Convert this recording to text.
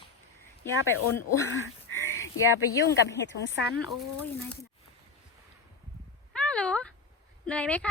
อย่าไปอนอัว อย่าไปยุ่งกับเห็ดของซันโอ้ยนาย ฮัลโหล เหนื่อยไหมคะ?